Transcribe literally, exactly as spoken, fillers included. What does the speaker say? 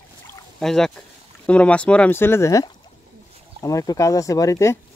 এই যাক, তোমরা মাছ মারো, আমি চলে যাই। হ্যাঁ, আমার একটু কাজ আছে বাড়িতে।